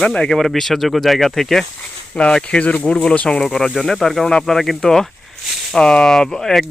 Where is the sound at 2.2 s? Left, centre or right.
Left.